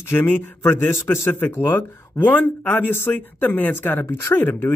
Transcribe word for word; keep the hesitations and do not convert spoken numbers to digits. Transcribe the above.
Jimmy for this specific look? One, obviously, the man's gotta betray him, dude.